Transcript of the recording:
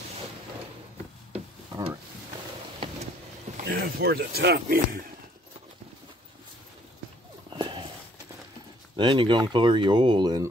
All right. Yeah, for the top here. Then you're going to pour your oil in.